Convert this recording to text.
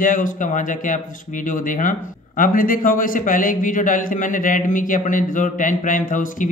जाएगा उसका, वहाँ जाके आप उस वीडियो को देखना। आपने देखा होगा इससे पहले एक वीडियो डाली थी मैंने रेडमी की, अपने जो 10 प्राइम था उसकी।